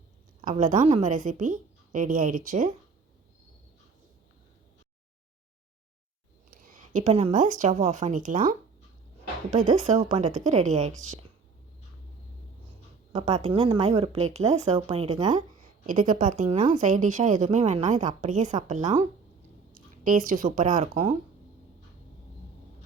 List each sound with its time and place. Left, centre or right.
0.4 s a woman's voice: right
6.5 s a woman's voice: right
13.1 s a woman's voice: right